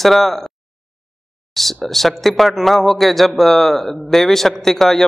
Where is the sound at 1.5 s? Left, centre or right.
Centre.